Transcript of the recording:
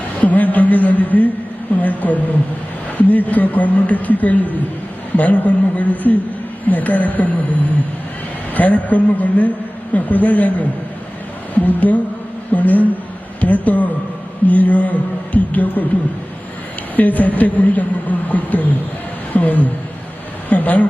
তোমার সঙ্গে যাবে কি? তোমার কর্ম। তুমি কর্মটা কি করেছি? ভালো কর্ম করেছি না খারাপ কর্ম করেছি? খারাপ কর্ম করলে কোথায় যাবে? বুদ্ধ বলেন প্রেত, নির, তির্য, কটু, এই চারটে গুণ জন্মগ্রহণ করতে হবে আমাদের। ভালো।